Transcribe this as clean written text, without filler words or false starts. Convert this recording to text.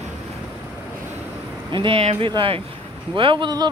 And then be like, well, with a little.